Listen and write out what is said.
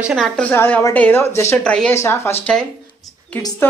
Actors కాదు కాబట్టి ఏదో జస్ట్ ట్రై చేసా ఫస్ట్ టైం కిడ్స్తో.